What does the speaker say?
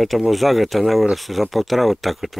Поэтому за год она выросла, за полтора вот так вот.